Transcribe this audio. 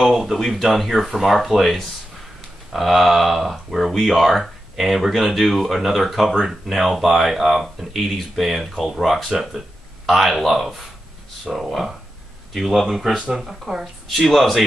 That we've done here from our place, where we are, and we're going to do another cover now by an 80s band called Roxette that I love. So, do you love them, Kristen? Of course. She loves